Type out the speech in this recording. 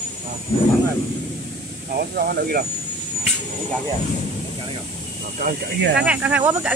啊，放来嘛。啊，我知道我落去了。我加起来，我加那个。啊，加起来。加起来，加起来，我欲。